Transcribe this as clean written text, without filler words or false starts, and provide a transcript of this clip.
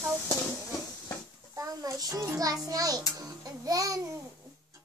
Helping, and I found my shoes last night, and then.